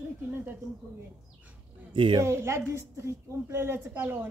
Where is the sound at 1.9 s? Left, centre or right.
Right.